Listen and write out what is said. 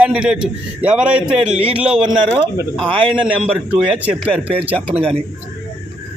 Candidate ఎవరైతే లీడ్లో ఉన్నారో ఆయన నెంబర్ 2 చెప్పారు, పేరు చెప్పను కానీ.